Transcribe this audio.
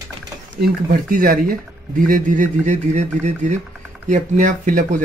Ink भरती जा रही है, धीरे धीरे धीरे धीरे धीरे धीरे ये अपने आप फिलअप हो जाए।